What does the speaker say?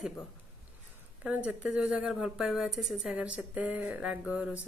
ଥିବ। କାରଣ ଯେତେ ଯୋଉ ଜାଗାରେ ଭଲ ପାଇବା ଅଛି, ସେ ଜାଗାରେ ସେତେ ରାଗ ରୋଷ।